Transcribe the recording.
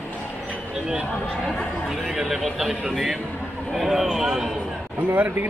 בוא רגע לראות את הראשונים. அங்கே வேறு டிக்கெட்.